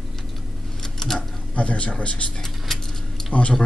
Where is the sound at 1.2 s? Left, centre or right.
Left.